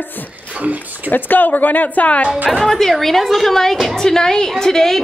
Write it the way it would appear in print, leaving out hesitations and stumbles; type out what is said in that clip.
Let's go, we're going outside. I don't know what the arena's looking like today,